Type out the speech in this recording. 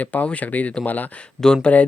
पाहू शकता, इथे तुम्हाला दोन पर्याय.